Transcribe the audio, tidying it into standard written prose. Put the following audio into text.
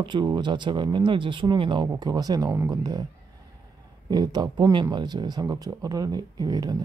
삼각주 자체가 맨날 이제 수능에 나오고 교과서에 나오는 건데, 딱 보면 말이죠. 삼각주, 어라리 왜 이러냐.